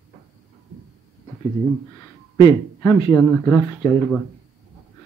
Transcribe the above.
Dedim. B. Həmişə yanına qrafik gəlir bax.